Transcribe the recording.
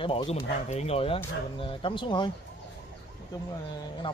Cái bội của mình hoàn thiện rồi á thì mình cắm xuống thôi. Nói chung là cái nọc.